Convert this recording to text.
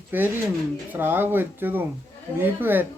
ഉപ്പേരിയും സ്രാവ് പൊരിച്ചതും ബീഫ്.